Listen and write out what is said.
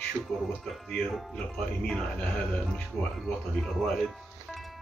الشكر والتقدير للقائمين على هذا المشروع الوطني الرائد.